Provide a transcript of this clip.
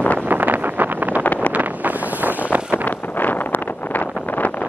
(no speech)